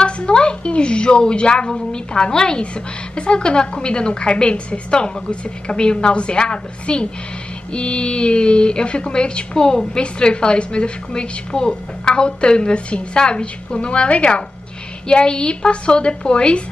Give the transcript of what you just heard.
Nossa, não é enjoo de, ah, vou vomitar, não é isso. Mas sabe quando a comida não cai bem no seu estômago e você fica meio nauseado, assim? E eu fico meio que, tipo, meio estranho falar isso, mas eu fico meio que, tipo, arrotando, assim, sabe? Tipo, não é legal. E aí passou depois.